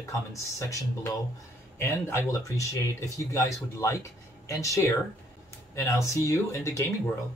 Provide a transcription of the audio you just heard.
Comments section below. And I will appreciate if you guys would like and share. And I'll see you in the gaming world.